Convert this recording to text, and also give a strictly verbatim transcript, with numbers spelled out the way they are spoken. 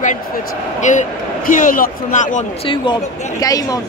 Brentford. Pure luck from that one. two one. Game on.